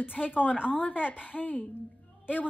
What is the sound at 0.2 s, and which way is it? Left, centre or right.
A woman's voice, left.